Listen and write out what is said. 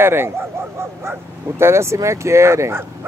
Ustedes sí me quieren.